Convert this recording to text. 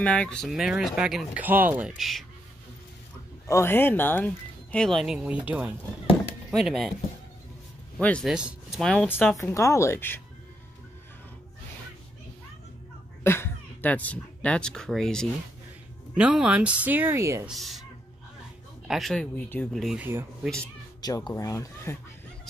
Max some memories back in college. Oh, hey, man. Hey, Lightning, what are you doing? Wait a minute. What is this? It's my old stuff from college. That's crazy. No, I'm serious. Actually, we do believe you. We just joke around.